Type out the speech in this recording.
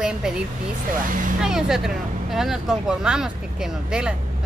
Pueden pedir piso, ¿va? Ay, nosotros no, nosotros nos conformamos que nos dé la.